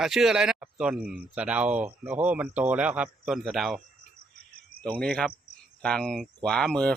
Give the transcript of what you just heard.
ชื่ออะไรนะต้นสะเดาโอ้โหมันโตแล้วครับ ต้นสะเดา ตรงนี้ครับ ทางขวามือ